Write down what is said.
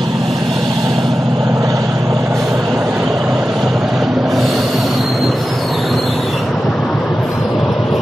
(no speech)